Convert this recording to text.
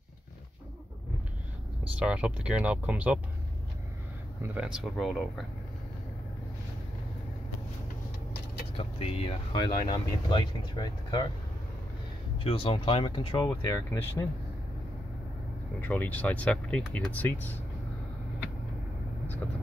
Start up, the gear knob comes up and the vents will roll over. It's got the Highline ambient lighting throughout the car. Dual zone climate control with the air conditioning. Control each side separately, heated seats. It's got the